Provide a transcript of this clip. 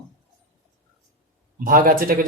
ভাগ আছে, এটাকে।